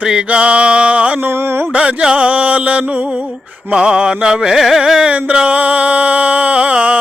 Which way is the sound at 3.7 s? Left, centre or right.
Right.